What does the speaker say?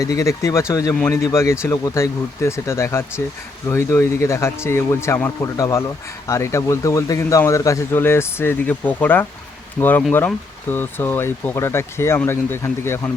এদিকে দেখতেই পাচ্ছ ওই যে মণিদীপা গেছিলো কোথায় ঘুরতে, সেটা দেখাচ্ছে। রোহিতও এইদিকে দেখাচ্ছে, এ বলছে আমার ফটোটা ভালো। আর এটা বলতে বলতে কিন্তু আমাদের কাছে চলে এসছে এদিকে পকোড়া গরম গরম। তো এই পকোড়াটা খেয়ে আমরা কিন্তু এখান থেকে এখন।